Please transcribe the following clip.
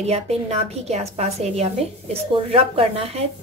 Area पे, नाभि के आसपास एरिया में इसको रब करना है।